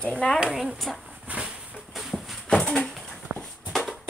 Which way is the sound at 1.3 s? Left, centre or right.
Right.